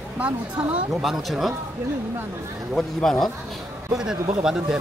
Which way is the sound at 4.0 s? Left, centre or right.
Centre.